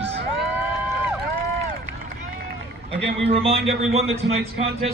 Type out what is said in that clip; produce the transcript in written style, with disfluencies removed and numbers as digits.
Again, we remind everyone that tonight's contest